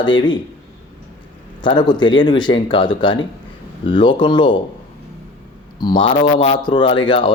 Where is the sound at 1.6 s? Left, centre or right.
Centre.